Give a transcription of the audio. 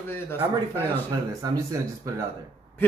I'm already putting it on the playlist. I'm just gonna just put it out there.